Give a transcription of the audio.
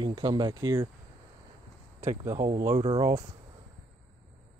You can come back here, take the whole loader off.